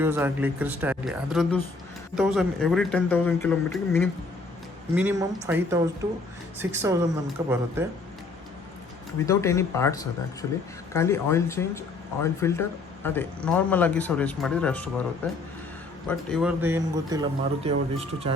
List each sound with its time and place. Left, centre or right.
0.0 s speech: centre
4.9 s a man's voice: centre
9.2 s a man's voice: centre